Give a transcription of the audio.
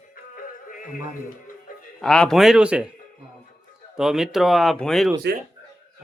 આ ભોંયરું છે. તો મિત્રો, આ ભોંયરું છે.